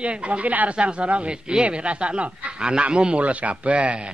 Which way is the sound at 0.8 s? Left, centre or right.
Right.